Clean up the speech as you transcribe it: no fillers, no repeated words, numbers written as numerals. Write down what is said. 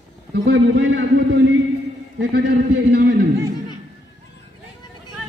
तो कोई मोबाइल अगु तो नहीं 1000 रुपये इनाम है।